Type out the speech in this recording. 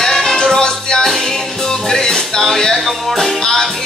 रस्त्यान हिंदू क्रिस्तांव एक म्हूण आमी.